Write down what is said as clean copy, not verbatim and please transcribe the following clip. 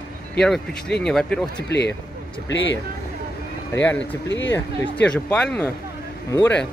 Первое впечатление, во-первых, теплее. Теплее. Реально теплее. То есть те же пальмы, море.